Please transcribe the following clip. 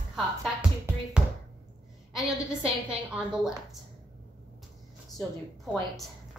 Hop back 2, 3, 4. And you'll do the same thing on the left. So you'll do point,